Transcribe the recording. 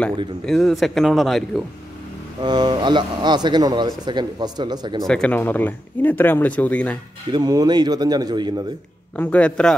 ഓടിയിട്ടുണ്ട്. ഇത് second owner ആയിരിക്കുമോ? അല്ല, ആ സെക്കൻഡ് ഓണർ, അതെ, സെക്കൻഡ്, ഫസ്റ്റ് അല്ല, second. Second owner അല്ലേ? ഇനി എത്ര നമ്മൾ ചോദിക്കുന്നത്? ഇത് 3.25 ആണ് ചോദിക്കുന്നത്. നമുക്ക് എത്ര?